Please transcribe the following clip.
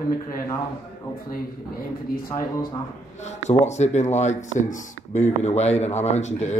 In my career now, hopefully aim for these titles now. So what's it been like since moving away? Then I mentioned it